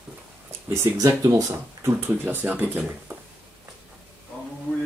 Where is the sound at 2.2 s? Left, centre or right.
Right.